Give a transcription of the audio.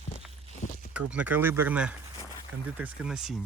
Крупнокалиберне кондитерське насіння.